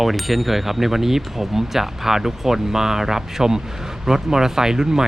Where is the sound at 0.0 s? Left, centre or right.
Centre.